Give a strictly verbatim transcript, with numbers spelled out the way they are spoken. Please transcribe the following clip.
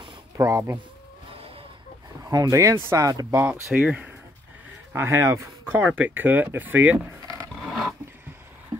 Problem. On the inside of the box here, I have carpet cut to fit.